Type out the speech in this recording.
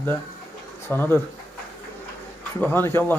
Sanadır. Sübhaneke.